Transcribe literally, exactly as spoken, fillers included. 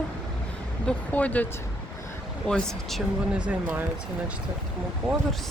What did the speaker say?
Доходять. Ось чим вони займаються на четвертому поверсі.